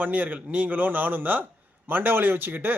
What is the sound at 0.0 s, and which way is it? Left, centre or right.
A man's voice, right.